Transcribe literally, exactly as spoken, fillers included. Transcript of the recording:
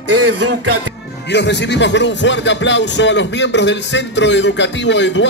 Educativo. Y los recibimos con un fuerte aplauso a los miembros del Centro Educativo Eduardo.